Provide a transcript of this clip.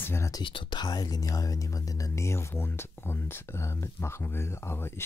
Es wäre natürlich total genial, wenn jemand in der Nähe wohnt und mitmachen will, aber ich